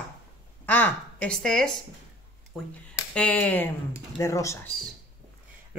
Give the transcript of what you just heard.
Ah, este es... Uy, de rosas.